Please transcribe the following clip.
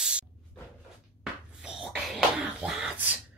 Fucking hell, lads.